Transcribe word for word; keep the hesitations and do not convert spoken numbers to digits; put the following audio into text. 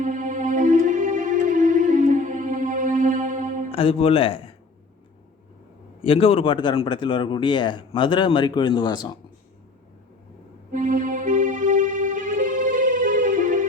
அதுபோல் எங்கள் ஊர் பாட்டுக்காரன் படத்தில் வரக்கூடிய மதுரை மறிக்கொழுந்து வாசம்.